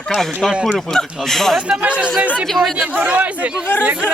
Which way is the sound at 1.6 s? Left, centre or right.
Right.